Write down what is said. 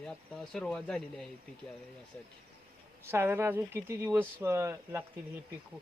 आता सुरुवात झालेली आहे पीक यासाठी. साधारण अजून किती दिवस लागतील हे पीक?